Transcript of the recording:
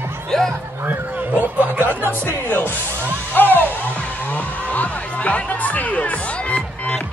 Yeah. Opa, Gangnam Style. Oh! Gangnam Style.